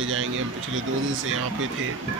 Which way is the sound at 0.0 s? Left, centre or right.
Right.